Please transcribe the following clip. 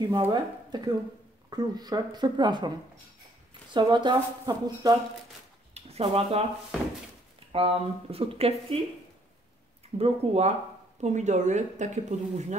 Małe, takie krótsze, przepraszam. Sałata, kapusta, sałata, rzodkiewki, brokuła, pomidory, takie podłużne.